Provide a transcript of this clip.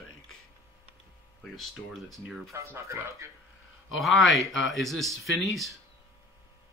Bank, like a store that's near. How can I help you? Oh, hi. Is this Finney's?